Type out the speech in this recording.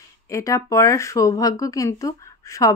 এটা পরার সৌভাগ্য কিন্তু সব।